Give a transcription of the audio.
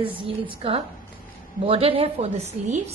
ये इसका बॉर्डर है for the sleeves.